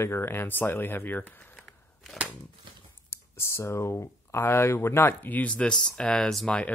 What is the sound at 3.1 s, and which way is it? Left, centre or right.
Speech, left.